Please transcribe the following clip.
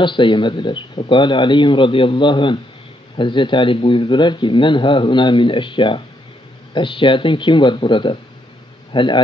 Asla yemediler. Fekâle aleyhim radıyallahu anh. Hazreti Ali buyurdular ki men hâhuna min eşşâ. Eşşâ'dan kim var burada? Hel